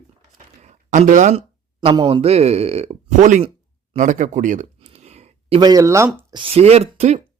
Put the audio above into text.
அன்றுதான் நம்ம போலிங் நடக்கக்கூடியது. இவையெல்லாம் சேர்த்து.